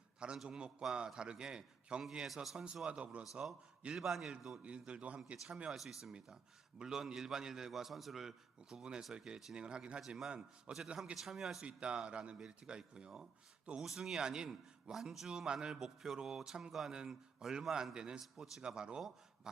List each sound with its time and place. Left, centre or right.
0.4 s a man's voice: centre
2.8 s a man's voice: centre
3.8 s a man's voice: centre
5.7 s a man's voice: centre
11.6 s a man's voice: centre